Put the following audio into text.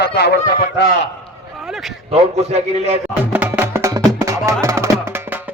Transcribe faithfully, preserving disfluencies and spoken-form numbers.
आवडता पट्टा. दोन कुस्त्या केलेल्या आहेत. आभार.